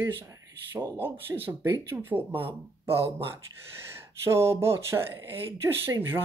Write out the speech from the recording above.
It's so long since I've been to a football match. So, but it just seems right.